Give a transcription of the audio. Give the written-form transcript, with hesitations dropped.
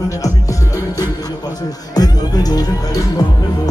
À midi, c'est la vérité, de passé. Bédo, bédo, j'ai très souvent.